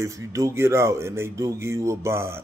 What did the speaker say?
If you do get out and they do give you a bond,